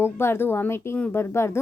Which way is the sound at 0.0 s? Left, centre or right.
Left.